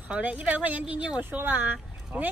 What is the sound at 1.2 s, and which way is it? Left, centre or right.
Speech, right.